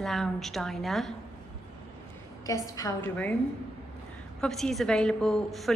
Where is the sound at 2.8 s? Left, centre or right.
Centre.